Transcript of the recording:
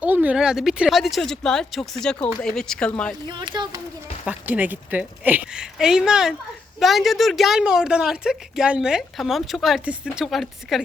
Olmuyor herhalde. Bitir. Hadi çocuklar, çok sıcak oldu, eve çıkalım artık. Yumurta aldım yine. Bak yine gitti. Eymen. Bence dur, gelme oradan artık. Gelme. Tamam, çok artistsin, çok artistik.